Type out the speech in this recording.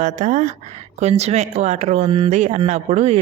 తర్వాత కొంచెమే వాటర్ ఉంది అన్నప్పుడు.